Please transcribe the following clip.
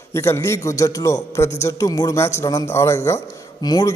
ఇక లీగ్ జట్టులో ప్రతి జట్టు 3 మ్యాచ్లు ఆడగా 3.